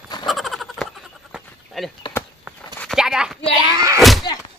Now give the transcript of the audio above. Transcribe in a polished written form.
Aduh. Dadah.